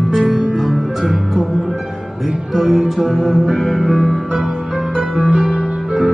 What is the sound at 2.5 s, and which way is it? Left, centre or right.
Music, centre.